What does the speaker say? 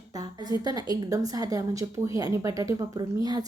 आज इथं ना एकदम साध्या म्हणजे पोहे आणि बटाटे वापरून मी ह्या.